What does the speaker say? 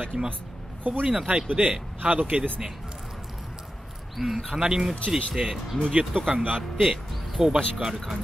だきます。小ぶりなタイプでハード系ですね。うん、かなりむっちりしてむぎゅっと感があって香ばしくある感じ。